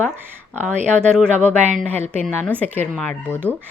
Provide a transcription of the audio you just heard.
ಯಾವ್ದಾದ್ರು rubber band ಹೆಲ್ಪಿಂದಾನು secure ಮಾಡ್ಬೋದು.